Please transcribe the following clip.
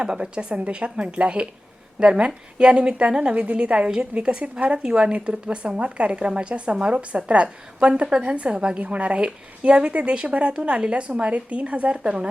याबाबतच्या संदेशात म्हटलं आहे. दरम्यान, या निमित्तानं नवी दिल्लीत आयोजित विकसित भारत युवा नेतृत्व संवाद कार्यक्रमाच्या समारोप सत्रात पंतप्रधान सहभागी होणार आहे. यावेळी ते देशभरातून आलेल्या सुमारे 3000 तरुणांशी.